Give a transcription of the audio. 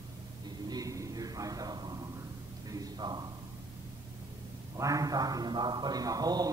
If you need me, here's my telephone number. Please call. Well, I'm talking about putting a whole